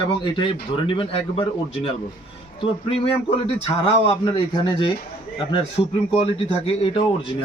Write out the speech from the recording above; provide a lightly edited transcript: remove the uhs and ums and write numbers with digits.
এবং এটাই ধরে নেবেন একবার অরিজিনাল বল। তবে প্রিমিয়াম কোয়ালিটি ছাড়াও আপনার এখানে যে আপনার সুপ্রিম কোয়ালিটি থাকে, এটাও অরিজিনাল।